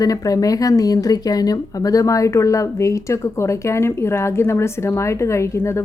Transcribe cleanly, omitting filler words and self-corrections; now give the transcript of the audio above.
അതിന് പ്രമേഹം നിയന്ത്രിക്കാനും അമിതമായിട്ടുള്ള വെയിറ്റൊക്കെ കുറയ്ക്കാനും ഈ റാഗി നമ്മൾ സ്ഥിരമായിട്ട് കഴിക്കുന്നത്.